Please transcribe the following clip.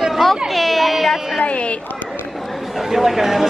Okay. That's what I ate.